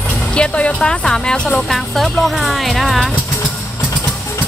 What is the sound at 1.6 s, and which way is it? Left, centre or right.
Speech, centre.